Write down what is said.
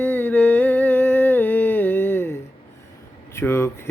রে। চোখে।